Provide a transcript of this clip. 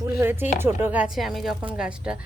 ফুল হয়েছে এই ছোটো গাছে। আমি যখন গাছটা